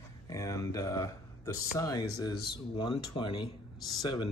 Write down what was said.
And the size is 120, 70.